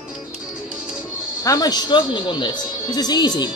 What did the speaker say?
How am I struggling on this? This is easy.